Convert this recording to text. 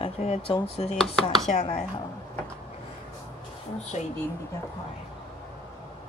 把这个种子也撒下来好了，用水淋比较快。